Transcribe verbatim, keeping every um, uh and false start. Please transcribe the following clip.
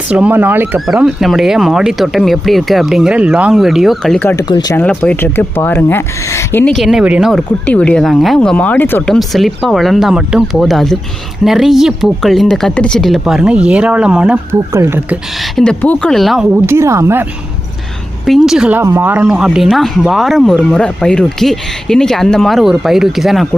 ரொம்ப நாளைக்கு அப்புறம் நம்முடைய மாடி தோட்டம் எப்படி இருக்குது அப்படிங்கிற லாங் வீடியோ கள்ளிக்காட்டுக்குள் சேனலில் போயிட்டுருக்கு, பாருங்கள். இன்றைக்கி என்ன வீடியோனா ஒரு குட்டி வீடியோ தாங்க. உங்கள் மாடி தோட்டம் செழிப்பாக வளர்ந்தால் மட்டும் போதாது, நிறைய பூக்கள் இந்த கத்திரி செடியில் பாருங்கள், ஏராளமான பூக்கள் இருக்குது. இந்த பூக்கள் எல்லாம் உதிராமல் பிஞ்சுகளாக மாறணும் அப்படின்னா வாரம் ஒரு முறை பயிரூக்கி, இன்றைக்கி அந்த மாதிரி ஒரு பயிரூக்கி தான் நான்.